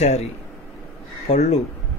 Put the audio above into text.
పళ్ళు.